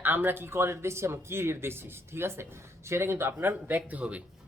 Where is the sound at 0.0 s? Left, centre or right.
Right.